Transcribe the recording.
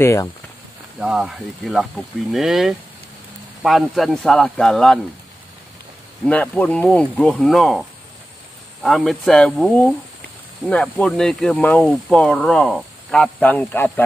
Yang. Ya, ikilah buktine pancen salah dalan. Nek pun mungguhno, amit sewu, nek pun iki mau para kadang-kadang.